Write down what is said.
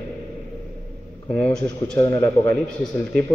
Como hemos escuchado en el Apocalipsis, el tiempo